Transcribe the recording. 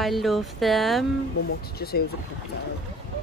I love them. Mum wanted to say it was a crocodile.